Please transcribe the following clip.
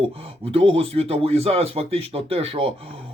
в Другу світову. І зараз фактично те, що